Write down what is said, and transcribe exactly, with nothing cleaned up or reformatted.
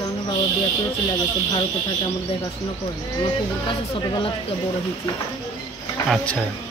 আমার বাবা বিয়া করে চলে গেছে, ভারতে থাকে, আমার দেখাশোনা করে না। আমার ফুফুর কাছে ছোটবেলা থেকে বড় হয়েছি। আচ্ছা।